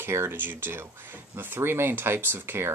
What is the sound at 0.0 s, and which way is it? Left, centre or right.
Speech, right.